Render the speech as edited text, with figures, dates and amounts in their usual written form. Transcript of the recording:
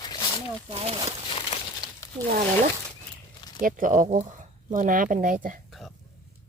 มาซ้าย ที่ว่าแล้วนะ เฮ็ดก็ออกบ่หนาปานใดจ้ะ ครับ